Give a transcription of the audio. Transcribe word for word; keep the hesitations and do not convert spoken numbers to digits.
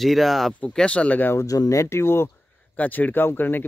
जीरा आपको कैसा लगा और जो नेटिवो का छिड़काव करने के।